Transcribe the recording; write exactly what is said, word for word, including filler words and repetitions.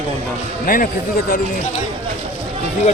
नहीं ना, किसी का चालू नहीं, किसी का।